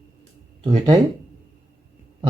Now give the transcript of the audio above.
তো এটাই।